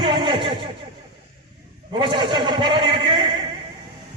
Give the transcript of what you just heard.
வாங்கியாச்சு. விவசாய சங்கம் போராடி இருக்கு.